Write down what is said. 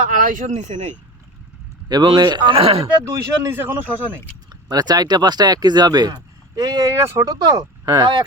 250-র নিচে নেই। এবং আমার ক্ষেতে 200-র নিচে কোনো শশা নেই। মানে 4টা 5টা 1 কেজি হবে। হ্যাঁ। এইটা ছোট তো, হ্যাঁ। তাও।